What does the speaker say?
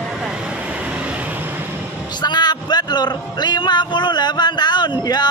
Setengah abad, lur, 58 tahun. Ya.